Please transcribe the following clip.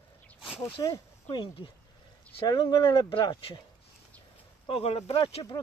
Così, quindi si allungano le braccia, poi con le braccia.